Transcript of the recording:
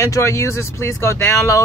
Android users, please go download.